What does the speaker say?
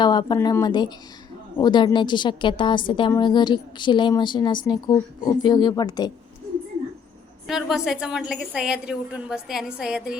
वापरण्यामध्ये उधळण्याची शक्यता असते, त्यामुळे घरी शिलाई मशीन असणे खूप उपयोगी पडते. बसायचं म्हटलं की सह्याद्री उठून बसते आणि सह्याद्री.